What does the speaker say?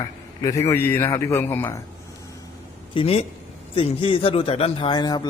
หรือเทคโนโลยีนะครับที่เพิ่มเข้ามา ทีนี้สิ่งที่ถ้าดูจากด้านท้ายนะครับ